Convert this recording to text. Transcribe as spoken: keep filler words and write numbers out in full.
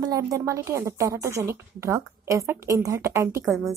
Abnormality and the teratogenic drug effect in that anticonvulsant.